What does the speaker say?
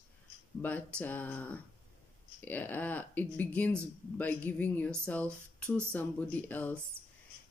But it begins by giving yourself to somebody else.